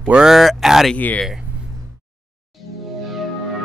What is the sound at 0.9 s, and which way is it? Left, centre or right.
Speech, left.